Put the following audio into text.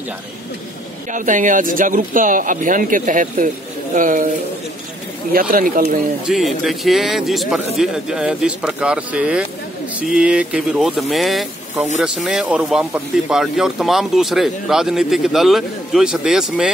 जा रहे हैं। क्या बताएंगे, आज जागरूकता अभियान के तहत यात्रा निकाल रहे हैं? जी देखिए, जिस प्रकार से सीएए के विरोध में कांग्रेस ने और वामपंथी पार्टियां और तमाम दूसरे राजनीतिक दल जो इस देश में।